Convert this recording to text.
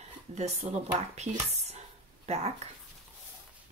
This little black piece back.